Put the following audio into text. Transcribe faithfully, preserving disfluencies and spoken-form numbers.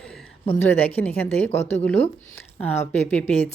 বন্ধুরা দেখেন এখান থেকে কতগুলো পেঁপে পেয়েছি।